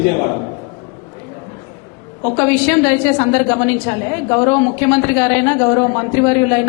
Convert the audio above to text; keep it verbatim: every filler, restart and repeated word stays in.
Vijayawada. ఒక విషయం దయచేసి అందరు గమనించాలి. గౌరవ ముఖ్యమంత్రి గారైనా, గౌరవ మంత్రివర్యులైనా.